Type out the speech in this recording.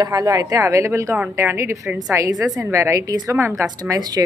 గృహాలు అయితే అవైలబుల్గా ఉంటాయండి. Different sizes and వెరైటీస్లో మనం కస్టమైజ్.